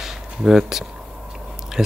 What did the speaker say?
But as